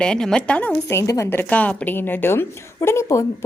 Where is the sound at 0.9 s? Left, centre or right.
Left.